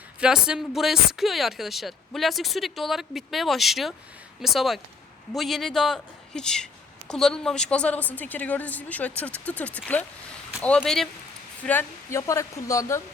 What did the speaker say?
Fren sistemi burayı sıkıyor ya arkadaşlar. Bu lastik sürekli olarak bitmeye başlıyor. Mesela bak, bu yeni daha hiç kullanılmamış pazar arabasının tekeri gördüğünüz gibi şöyle tırtıklı tırtıklı. Ama benim fren yaparak kullandığım.